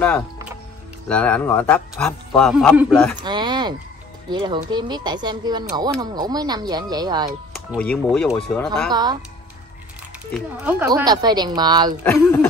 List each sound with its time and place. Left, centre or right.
1.0 s a man's voice: centre
3.3 s speech: centre
7.7 s a man's voice: centre
8.9 s speech: centre
10.3 s speech: centre
12.0 s speech: centre